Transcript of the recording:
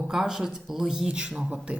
Кажуть, логічного типу.